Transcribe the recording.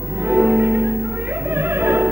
(no speech)